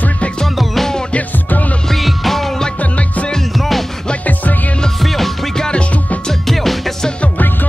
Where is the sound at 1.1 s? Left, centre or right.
Left.